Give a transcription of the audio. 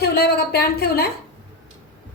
ठेवलाय बघा, पॅन ठेवलाय.